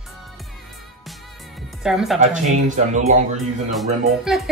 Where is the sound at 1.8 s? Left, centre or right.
Centre.